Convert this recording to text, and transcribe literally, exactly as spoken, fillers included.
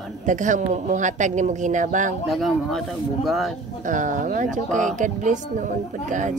Daghang mo- muhatag nimo hinabang. Daghang mga bugas. Ah, madyo kay God bless noon pud ka.